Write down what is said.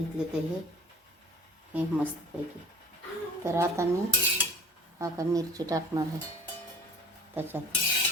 घेतले तर हे हे मस्तपैकी. तर आता मी हा का मिरची टाकणार आहे त्याच्यात.